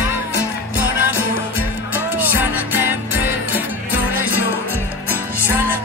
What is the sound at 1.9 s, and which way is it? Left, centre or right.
Music, centre.